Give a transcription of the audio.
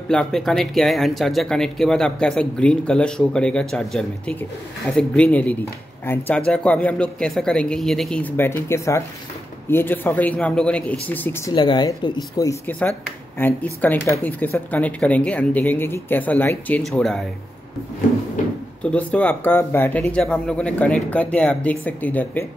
Plug पे connect किया है and charger connect के बाद आपका ऐसा green colour show करेगा चार्जर में, ठीक है, ऐसे green LED। And charger को अभी हम लोग कैसा करेंगे, ये देखिए इस बैटरी के साथ ये जो सॉकेट इसमें हम लोगों ने एक XT60 लगाया है, तो इसको इसके साथ एंड इस कनेक्टर को इसके साथ कनेक्ट करेंगे एंड देखेंगे कि कैसा लाइट चेंज हो रहा है। तो दोस्तों आपका बैटरी जब हम लोगों ने कनेक्ट कर दिया है, आप देख सकते हैं इधर पे।